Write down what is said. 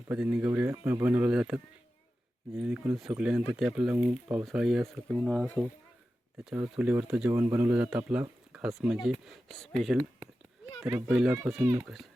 पद्धतीने गौऱ्या बनवल्या जातात, जेणेकरून सुकल्यानंतर ते आपल्याला पावसाळी असो किंवा उन्हाळा असो, त्याच्यावर चुलीवरचं जेवण बनवलं जातं आपला खास म्हणजे स्पेशल. तर बैलापासून.